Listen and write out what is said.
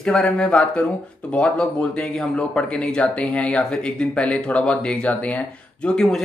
इसके बारे में बात करूं तो बहुत लोग बोलते हैं कि हम लोग पढ़ के नहीं जाते हैं या फिर एक दिन पहले थोड़ा बहुत देख जाते हैं, जो कि मुझे